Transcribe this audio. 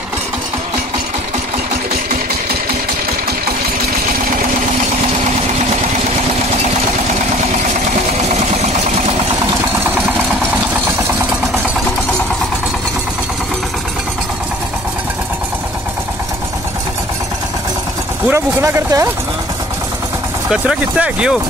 पूरा बुकना करते हैं। कचरा कितना है क्यों?